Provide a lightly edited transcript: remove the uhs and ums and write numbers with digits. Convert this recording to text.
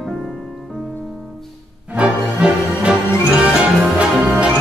(no speech)